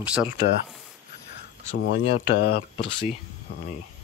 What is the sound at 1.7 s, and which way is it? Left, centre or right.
Speech, left.